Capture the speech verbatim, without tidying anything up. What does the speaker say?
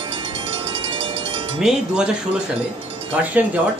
মে দু হাজার ষোলো সালে কার্শিয়াং যাওয়ার।